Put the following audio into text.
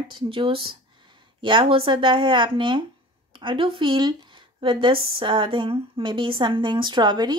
Juice या हो सकता है आपने, I do feel with this thing maybe something strawberry.